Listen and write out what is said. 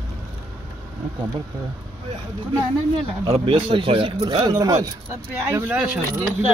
هكا برك. كنا هنا نلعب. ربي يسرك خويا. Normal. ربي يعيشك.